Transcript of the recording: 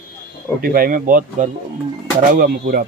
45 में बहुत भरा हुआ पूरा।